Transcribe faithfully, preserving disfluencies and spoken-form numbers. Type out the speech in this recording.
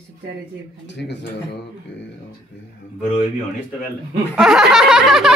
ठीक है sir, okay okay. Baroi भी होनी इस तो पहले।